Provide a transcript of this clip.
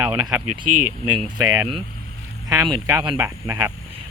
เรานะครับอยู่ที่ 159,000 บาทนะครับ